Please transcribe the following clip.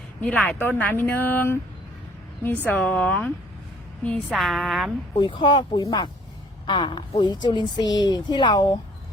มีหลายต้นนะ มีหนึ่ง มีสอง มีสามปุ๋ยคอกปุ๋ยหมัก ปุ๋ยจุลินทรีย์ที่เรา